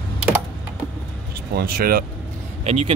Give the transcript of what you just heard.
Just pulling straight up. And you can